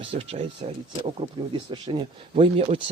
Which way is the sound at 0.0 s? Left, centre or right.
Right.